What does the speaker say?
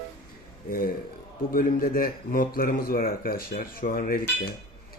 Bu bölümde de modlarımız var arkadaşlar. Şu an Relic'te.